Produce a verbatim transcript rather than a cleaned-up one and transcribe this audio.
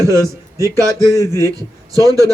Hız, dikkatlilik, son dönem.